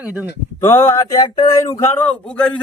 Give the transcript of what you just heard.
કીધું મેં. તો આ ટ્રેક્ટર આવીને ઉખાડવા ઊભું કર્યું.